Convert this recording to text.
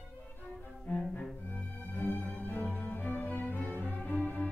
(no speech)